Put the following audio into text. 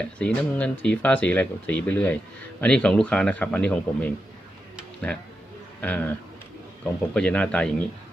สีน้ำเงินสีฟ้าสีอะไรก็สีไปเรื่อย อันนี้ของลูกค้านะครับ อันนี้ของผมเอง นะ ของผมก็จะหน้าตาอย่างนี้